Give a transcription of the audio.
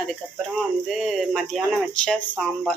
அதுக்கப்புறம் வந்து மத்தியானம் வச்ச சாம்பார்.